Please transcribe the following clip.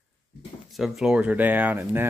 Subfloors are down, and now